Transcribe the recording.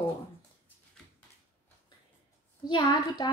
Ja, du darfst.